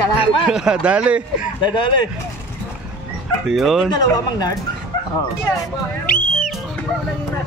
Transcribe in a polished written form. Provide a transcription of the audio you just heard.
Dali. Dali. Yun. Dalawa, Mang Nard. Oo.